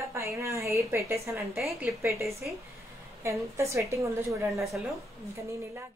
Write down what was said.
పైన hair పెట్టేశానంటే clip పెట్టేసి ఎంత స్వెట్టింగ్ ఉందో చూడండి అసలు. ఇంకా నేను ఇలా.